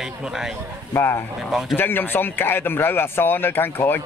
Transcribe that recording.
ខ្លួនឯង បាទអញ្ចឹងខ្ញុំសូមកែតម្រូវអក្សរនៅខាងក្រោយ។